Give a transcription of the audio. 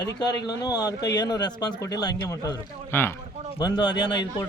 ಅಧಿಕಾರಿಗಳು ಅದಕ್ಕೆ ಏನು ರೆಸ್ಪಾನ್ಸ್ ಕೊಟ್ಟಿಲ್ಲ, ಹಂಗೆ ಹೊಂಟೋದ್ರು. ಬಂದು ಅದೇನೋ ಇದು.